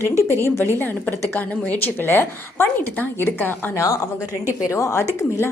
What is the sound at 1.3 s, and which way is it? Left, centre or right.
Speech, left.